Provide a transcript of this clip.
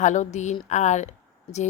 ভালো দিন আর যে।